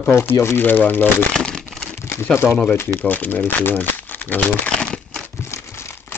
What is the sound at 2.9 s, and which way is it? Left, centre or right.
Speech, left.